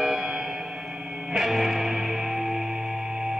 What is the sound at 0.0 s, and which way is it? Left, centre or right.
Music, centre.